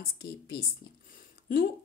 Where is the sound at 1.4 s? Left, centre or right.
Left.